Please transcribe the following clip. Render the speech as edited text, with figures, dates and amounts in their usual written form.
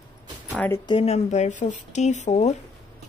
அடுத்து நம்பர் 54.